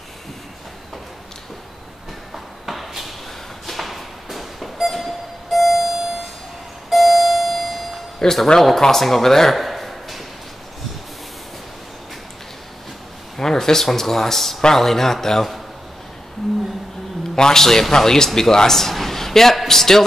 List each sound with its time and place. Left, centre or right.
2.3 s a sound: centre
5.9 s a sound: centre
6.9 s alarm clock: centre
8.2 s a man's voice: centre
13.4 s a man's voice: centre
17.4 s a man's voice: centre